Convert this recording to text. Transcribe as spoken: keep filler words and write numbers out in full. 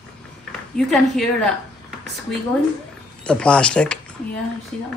You can hear that squiggling. The plastic. Yeah, you see that one?